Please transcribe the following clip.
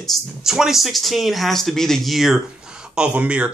2016 has to be the year of Amir.